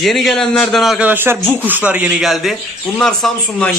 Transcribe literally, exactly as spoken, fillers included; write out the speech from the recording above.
Yeni gelenlerden arkadaşlar bu kuşlar yeni geldi. Bunlar Samsun'dan.